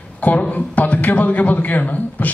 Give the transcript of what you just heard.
പതുക്കെ പതുക്കെ പതുക്കെയാണ്. പക്ഷെ.